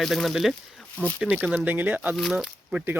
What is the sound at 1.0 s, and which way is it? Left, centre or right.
Speech, left.